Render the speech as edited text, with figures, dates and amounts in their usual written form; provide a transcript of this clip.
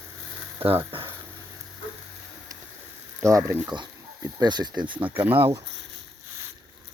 Так. Добренько. Підписуйтесь на канал.